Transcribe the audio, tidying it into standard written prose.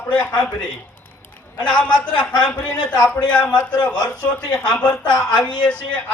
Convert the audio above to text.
આપણે સાંભળી અને આ માત્ર સાંભળીને તો આપણે આ માત્ર વર્ષોથી સાંભળતા આવીએ છીએ.